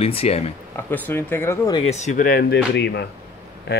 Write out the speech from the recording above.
Insieme. A questo integratore che si prende prima.